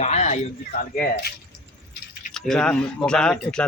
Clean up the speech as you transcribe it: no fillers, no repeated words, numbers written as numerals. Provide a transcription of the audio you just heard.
అయ్యో తలకే. ఇట్లా ఇట్లా.